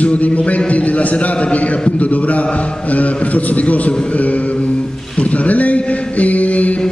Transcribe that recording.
Sono dei momenti della serata che appunto dovrà per forza di cose portare lei e.